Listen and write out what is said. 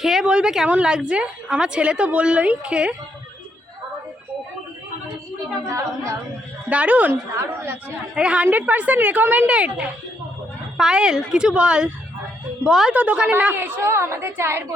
খেয়ে বলবে কেমন লাগছে। আমার ছেলে তো বললোই খেয়ে। দারুণ। এই 100% রেকমেন্ডেড। পায়েল, কিছু বল, বল তো দোকানে না। এসো আমাদের চায়ের।